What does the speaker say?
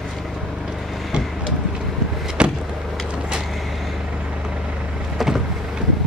(no speech)